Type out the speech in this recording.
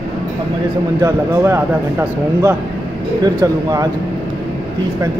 अब मज़े से मंजा लगा हुआ है, आधा घंटा सोऊंगा फिर चलूँगा। आज 30-35।